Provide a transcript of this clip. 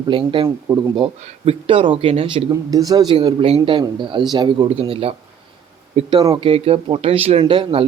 Playing time കൊടുക്കുമ്പോൾ Victor റോക്കേന് ശരിക്കും deserve ചെയ്യുന്ന ഒരു പ്ലേയിങ് ടൈം ഉണ്ട്, അത് ചാവി കൊടുക്കുന്നില്ല. വിക്ടർ റോക്കേക്ക് പൊട്ടൻഷ്യൽ ഉണ്ട്, നല്ല.